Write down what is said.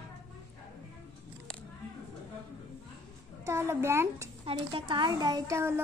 এটা হলো ব্যান্ড, আর এটা কার্ড, আর এটা হলো।